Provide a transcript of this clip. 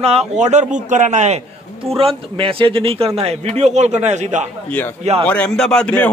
अपना order book कराना है, तुरंत मैसेज नहीं करना है, वीडियो कॉल करना है सीधा। और अहमदाबाद में।